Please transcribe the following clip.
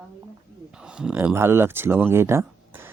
ভালো লাগছিলো আমাকে এটা।